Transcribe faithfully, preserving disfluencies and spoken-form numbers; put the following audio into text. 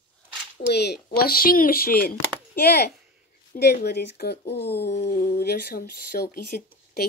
Wait, washing machine. Yeah, that's what it's called. Ooh, there's some soap. Is it